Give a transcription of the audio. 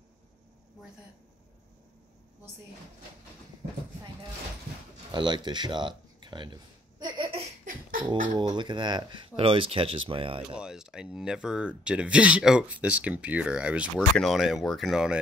Worth it. We'll see. Find out. I like this shot, kind of. Oh, look at that. That always catches my eye. I realized I never did a video of this computer. I was working on it and working on it.